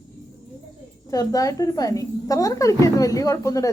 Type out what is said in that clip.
ചെറുതായിട്ടൊരു പനി. ഇത്ര നേരം കളിക്കായിരുന്നു, വലിയ കുഴപ്പമൊന്നുമില്ല.